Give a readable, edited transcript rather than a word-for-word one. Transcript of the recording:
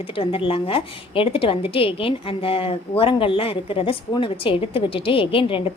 எடுத்துகிட்டு வந்துடலாங்க. எடுத்துகிட்டு வந்துட்டு எகெயின் அந்த ஓரங்கள்லாம் இருக்கிறத ஸ்பூனை வச்சு எடுத்து விட்டுட்டு எகெயின் 2.